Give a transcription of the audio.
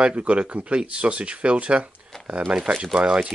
We've got a complete sausage filter manufactured by IT.